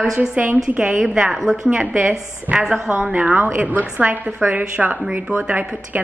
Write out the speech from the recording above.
I was just saying to Gabe that looking at this as a whole now, it looks like the Photoshop mood board that I put together.